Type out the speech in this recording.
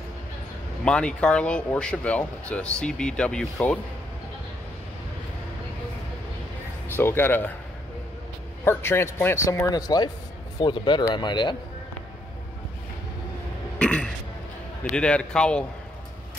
Monte Carlo or Chevelle. It's a CBW code. So it got a heart transplant somewhere in its life, for the better, I might add. They did add a cowl.